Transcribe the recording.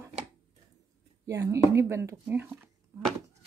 Yang ini bentuknya.